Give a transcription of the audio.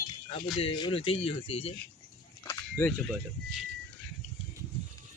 આ બધું ઓલું થઈ ગયું છે, જોઈ શકો છો.